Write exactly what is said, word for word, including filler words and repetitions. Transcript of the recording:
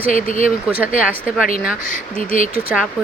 এদিকে আমি গোছাতে আসতে পারি না, দিদির একটু চাপ।